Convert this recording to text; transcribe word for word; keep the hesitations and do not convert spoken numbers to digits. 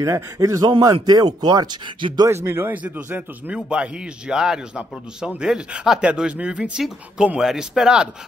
Né? Eles vão manter o corte de dois milhões e duzentos mil barris diários na produção deles até dois mil e vinte e cinco, como era esperado.